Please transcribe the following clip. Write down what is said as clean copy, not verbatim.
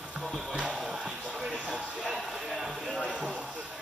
Probably waiting for.